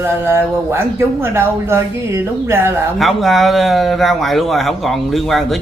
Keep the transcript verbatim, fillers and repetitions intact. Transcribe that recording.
Là, là quản chúng ở đâu thôi chứ đúng ra là ông không ra ngoài luôn rồi, không còn liên quan tới.